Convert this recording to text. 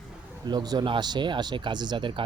লোকজন আসে কাজে, যাদের কাজ।